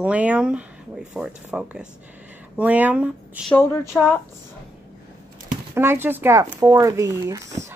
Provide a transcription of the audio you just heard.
Lamb, wait for it to focus. Lamb shoulder chops. And I just got 4 of these.